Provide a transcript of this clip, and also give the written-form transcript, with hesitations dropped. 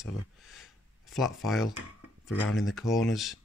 Have a flat file for rounding the corners.